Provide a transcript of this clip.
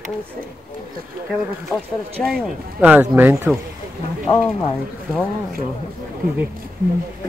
Oh, for a child. That is mental. Oh my God. TV.